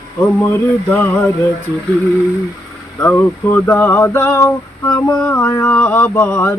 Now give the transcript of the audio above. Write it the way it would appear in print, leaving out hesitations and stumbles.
ও মোর দারাজ দিল, দাও খোদা দাও আমায় আবার।